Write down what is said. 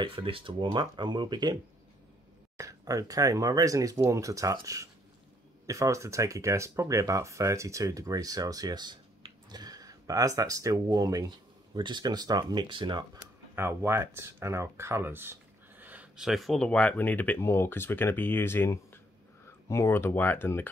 Wait for this to warm up and we'll begin. Okay, my resin is warm to touch. If I was to take a guess, probably about 32 degrees Celsius. But as that's still warming, we're just going to start mixing up our white and our colours. So for the white, we need a bit more because we're going to be using more of the white than the